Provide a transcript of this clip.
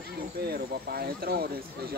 Tempero, papai, entrou nesse feijão.